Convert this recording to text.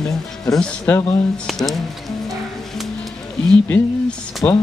Расставаться и без.